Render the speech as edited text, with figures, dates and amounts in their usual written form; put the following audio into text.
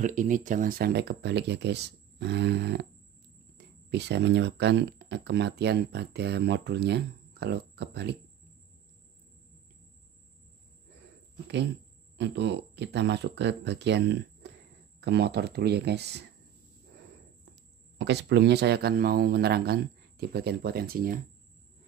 Ini jangan sampai kebalik ya guys, bisa menyebabkan kematian pada modulnya kalau kebalik. Oke, untuk kita masuk ke bagian ke motor dulu ya guys. Oke, sebelumnya saya akan mau menerangkan di bagian potensinya.